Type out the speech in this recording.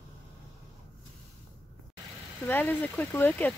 So that is a quick look at